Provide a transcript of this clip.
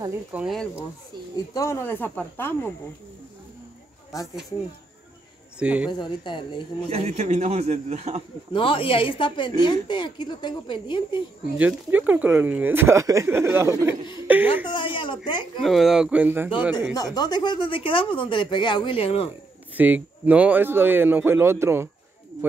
Salir con él, vos. Sí. Y todos nos desapartamos, vos. ¿Para que sí? Sí. Pues ahorita le dijimos. Ya ni terminamos el drama. No, y ahí está pendiente, aquí lo tengo pendiente. Yo creo que lo eliminé, ¿sabes? Yo todavía lo tengo. No me he dado cuenta. ¿Dónde fue donde quedamos? Donde le pegué a William, ¿no? Sí, no, eso todavía no fue el otro.